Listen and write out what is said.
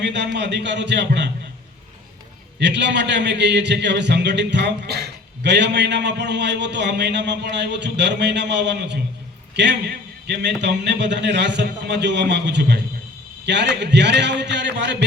સંવિધાનમાં અધિકારો છે આપણા. એટલા માટે અમે કહીએ છીએ કે હવે સંગઠિત થાવ. ગયા મહિનામાં પણ હું આવ્યો તો, આ મહિનામાં પણ આવ્યો છું, દર મહિનામાં આવવાનો છું. કેમ કે મેં તમને બધાને રાજસત્તામાં જોવા માંગુ છું ભાઈ. ક્યારેક જ્યારે આવું ત્યારે મારે.